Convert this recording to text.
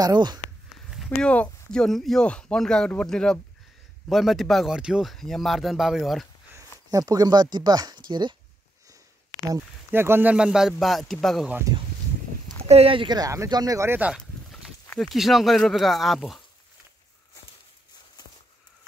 हो। यो यो यो बनकाकोपट्टितिर बैमा तिप्पा घर थियो, यहाँ मार्दन बाबै घर, यहाँ पुगेम्बा तिप्पा के अरे नाम, यहाँ गन्जनमान बा तिप्पाको घर थियो। ए यहाँ चाहिँ के अरे हामी जन्मेको घर यता, यो कृष्ण अङ्कलले रोपेको आँप हो।